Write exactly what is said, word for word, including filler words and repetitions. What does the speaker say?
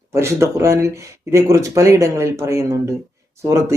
പരിശുദ്ധ ഖുർആനിൽ ഇതേക്കുറിച്ച് പലയിടങ്ങളിൽ പറയുന്നുണ്ട്. സൂറത്ത്.